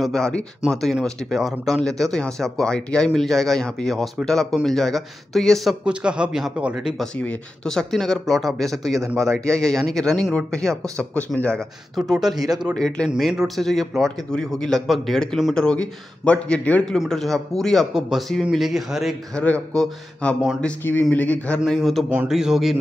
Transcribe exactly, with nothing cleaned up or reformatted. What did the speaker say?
Bihari Mahato university पे। और हम टर्न लेते हैं तो यहाँ से आपको I T I मिल जाएगा, यहाँ पे ये हॉस्पिटल आपको मिल जाएगा। तो ये सब कुछ का हब यहाँ पे ऑलरेडी बसी हुई है। तो शक्तिनगर प्लॉट आप ले सकते हो, ये धनबाद I T I है, यानी कि रनिंग रोड पे ही आपको सब कुछ मिल जाएगा। तो total Hirak road eight lane main road से जो ये प्लॉट की दूरी होगी लगभग डेढ़ किलोमीटर होगी, बट ये डेढ़ किलोमीटर जो है पूरी आपको बसी हुई मिलेगी। हर एक घर आपको बाउंड्रीज की भी मिलेगी, घर नहीं हो तो बाउंड्रीज होगी।